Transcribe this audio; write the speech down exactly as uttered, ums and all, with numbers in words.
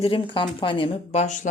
İndirim kampanyamı başla.